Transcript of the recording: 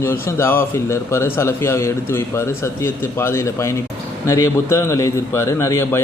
வருஷம் தாவா ஃபீல்டில் இருப்பார், சலஃபியாவை எடுத்து வைப்பார், சத்தியத்தை பாதையில் பயணி, நிறைய புத்தகங்கள் எழுதியிருப்பார், நிறைய.